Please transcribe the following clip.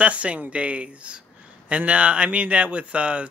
Assessing days. And I mean that with